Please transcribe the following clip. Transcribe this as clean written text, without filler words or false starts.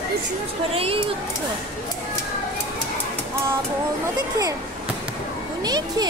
Parayı yuttu. Aa, bu olmadı ki. Bu ne ki?